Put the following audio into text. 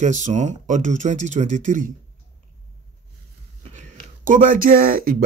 Kẹsàn-án ọdún 2023. Kó bá jẹ́ ìgbà.